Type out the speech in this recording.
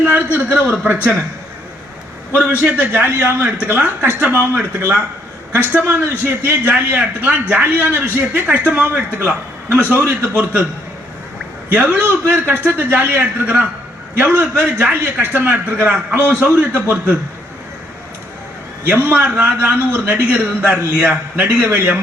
எல்லாருக்கும் இருக்கிற ஒரு பிரச்சனை. ஒரு விஷயத்தை ஜாலியாகவும் எடுத்துக்கலாம், கஷ்டமாகவும் எடுத்துக்கலாம். கஷ்டமான விஷயத்தையே ஜாலியாக எடுத்துக்கலாம், ஜாலியான விஷயத்தையே கஷ்டமாகவும் எடுத்துக்கலாம். நம்ம சௌரியத்தை பொறுத்தது. எவ்வளவு பேர் கஷ்டத்தை ஜாலியாக எடுத்துருக்கிறான், எவ்வளவு பேர் ஜாலியை கஷ்டமா எடுத்துருக்கிறான், அவன் சௌரியத்தை பொறுத்தது. எம்ஆர் ராதான்னு ஒரு நடிகர் இருந்தார் இல்லையா, நடிகவேல்.